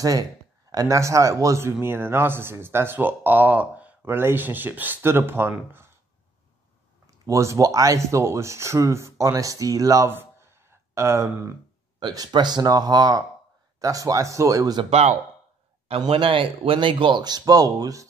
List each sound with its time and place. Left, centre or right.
0.0 s speech: right
1.7 s speech: right
7.1 s speech: right
10.0 s a sound: right
12.1 s speech: right
16.0 s speech: right